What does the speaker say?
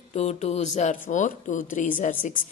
2 2s are 4, 2 3s are 6.